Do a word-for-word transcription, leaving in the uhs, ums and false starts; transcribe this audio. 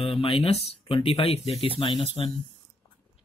Minus twenty five, that is minus one.